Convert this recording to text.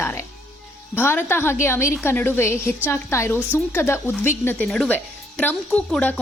ಭಾರತ ಹಾಗೆ ಅಮೆರಿಕ ನಡುವೆ ಹೆಚ್ಚಾಗ್ತಾ ಇರೋ ಸುಂಕದ ಉದ್ವಿಗ್ನತೆ ನಡುವೆ ಟ್ರಂಪ್ಗೂ ಕೂಡ.